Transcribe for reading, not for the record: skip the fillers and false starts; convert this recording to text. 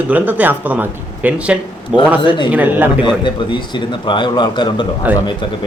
ദുരന്തത്തെ ആസ്പദമാക്കി pension, bonus ഇങ്ങനെയെല്ലാം വെട്ടിക്കുറയ്ക്കും. നേരത്തെ പ്രതീക്ഷിച്ചിരുന്ന പ്രായമുള്ള ആൾക്കാരുണ്ടല്ലോ, ആ സമയത്തൊക്കെ.